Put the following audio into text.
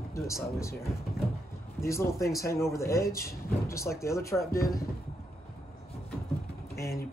Do it sideways here. These little things hang over the edge, just like the other trap did. And you